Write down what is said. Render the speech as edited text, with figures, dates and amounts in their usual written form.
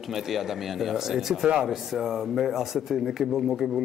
15 ადამიანი ახსენეთ. იცით რა არის, მე ასეთი მიკიბულ-მოკიბული.